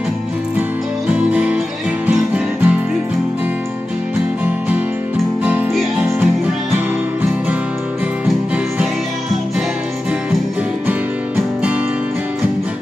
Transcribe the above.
Oh, it ain't nothing new. We all stick around, 'cause they all tell us to.